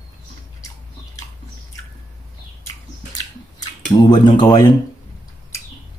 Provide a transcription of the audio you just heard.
Yung ubad ng kawayan.